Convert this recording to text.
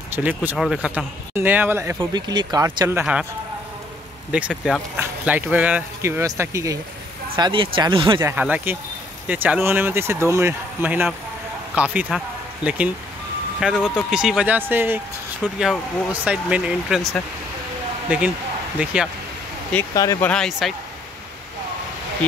चलिए कुछ और दिखाता हूँ। नया वाला FOB के लिए कार चल रहा है, देख सकते हैं आप। लाइट वगैरह की व्यवस्था की गई है, शायद ये चालू हो जाए। हालांकि ये चालू होने में तो इसे 2 महीना काफ़ी था, लेकिन खैर वो तो किसी वजह से छूट गया। वो उस side main entrance है, लेकिन देखिए आप एक कार बढ़ा इस साइड।